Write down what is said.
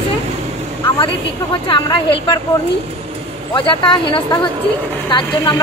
আমাদের বিক্ষোভ হচ্ছে, আমরা হেল্পার কর্মী অযথা হেনস্থা হচ্ছি, তার জন্য আমরা।